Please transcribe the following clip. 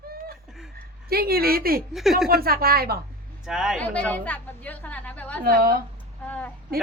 จริงอีหลีติชอบคนสักลายบอก ใช่ ไม่ได้สักแบบเยอะขนาดนั้นแบบว่า เหรอ เออ